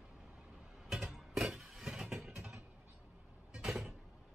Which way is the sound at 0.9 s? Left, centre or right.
Centre.